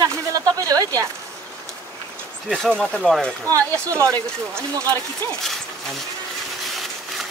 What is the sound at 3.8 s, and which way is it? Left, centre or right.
Speech, right.